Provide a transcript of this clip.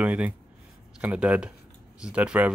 Do anything. It's kind of dead. It's dead forever.